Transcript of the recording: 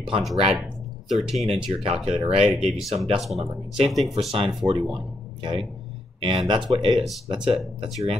Punch rad 13 into your calculator, right? It gave you some decimal number. Same thing for sine 41, okay? And that's what A is. That's it. That's your answer.